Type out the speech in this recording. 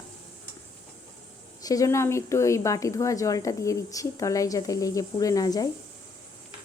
সেজন্য আমি একটু ওই বাটি ধোয়া জলটা দিয়ে দিচ্ছি, তলায় যাতে লেগে পুড়ে না যায়।